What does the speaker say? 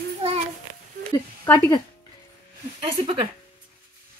ले, काटी कर, ऐसे पकड़।